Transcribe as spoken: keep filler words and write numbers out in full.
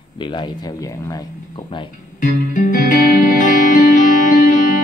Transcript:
Delay theo dạng này, cục này.